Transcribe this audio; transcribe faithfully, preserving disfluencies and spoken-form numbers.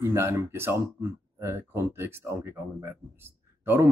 in einem gesamten äh, Kontext angegangen werden müssen. Darum